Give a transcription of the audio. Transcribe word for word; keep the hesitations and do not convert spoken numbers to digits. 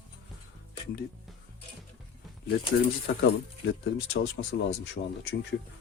Şimdi ledlerimizi takalım. Ledlerimiz çalışması lazım şu anda. Çünkü